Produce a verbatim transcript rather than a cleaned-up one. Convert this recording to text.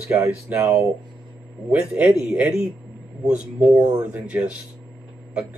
Guys, now with Eddie, Eddie was more than just a